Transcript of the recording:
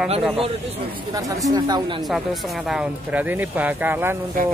Berapa? Umur itu sekitar 1,5 tahunan. 1,5 tahun. Berarti ini bakalan untuk.